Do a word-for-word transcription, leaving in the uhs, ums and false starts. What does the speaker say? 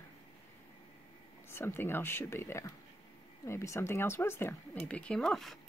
Something else should be there. Maybe something else was there. Maybe it came off.